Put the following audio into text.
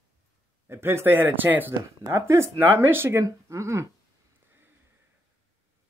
And Penn State had a chance with them. Not this, not Michigan. Mm-mm.